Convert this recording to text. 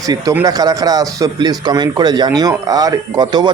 তোমরা কারা কারা আসছো প্লিজ কমেন্ট করে জানিও। আর গত